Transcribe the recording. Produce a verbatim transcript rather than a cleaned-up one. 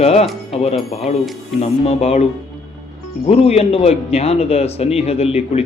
ಅವರ ಬಾಳು ನಮ್ಮ ಬಾಳು. ಗುರು ಎನ್ನುವ ಜ್ಞಾನದ ಸನಿಹದಲ್ಲಿ ಕುಳಿತು.